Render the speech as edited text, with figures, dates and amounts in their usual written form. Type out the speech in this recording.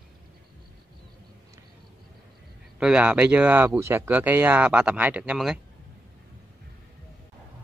Rồi bây giờ Vũ sẽ cưa cây 382 trước nha mọi người.